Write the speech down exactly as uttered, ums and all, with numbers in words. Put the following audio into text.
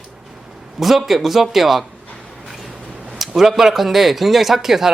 무섭게 무섭게 막 우락부락한데 굉장히 착해요, 사람.